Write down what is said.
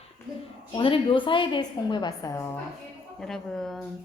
오늘은 묘사에 대해서 공부해봤어요. 여러분.